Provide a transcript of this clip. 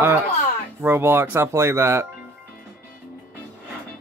Roblox. Roblox, I play that.